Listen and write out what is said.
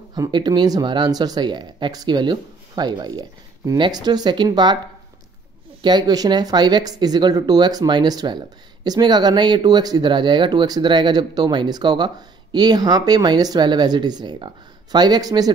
हम it means हमारा answer सही आया, x की वैल्यू 5 आई है। Next second part क्या इक्वेशन है, 5x is equal to 2x minus 12। इसमें क्या करना है, ये 2x इधर आ जाएगा, 2x इधर आएगा जब तो माइनस का होगा, ये यहाँ पे minus 12 as it is रहेगा। 5x में से